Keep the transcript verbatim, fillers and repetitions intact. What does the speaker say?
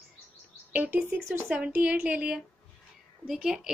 Eighty six और seventy eight ले लिए। देखिए।